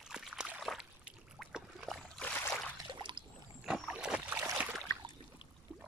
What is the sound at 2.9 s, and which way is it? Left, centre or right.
Rowboat, right.